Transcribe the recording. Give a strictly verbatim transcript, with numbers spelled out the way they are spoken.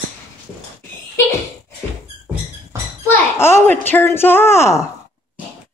What? Oh, it turns off.